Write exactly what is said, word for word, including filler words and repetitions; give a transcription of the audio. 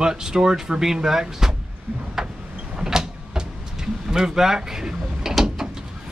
But storage for bean bags. Move back.